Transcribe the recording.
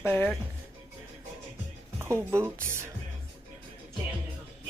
Bag. Cool boots.